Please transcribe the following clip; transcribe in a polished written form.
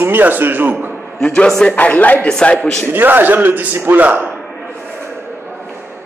Soumis à ce joug. You just say, "I like discipleship." Tu dis, ah, j'aime le discipulat.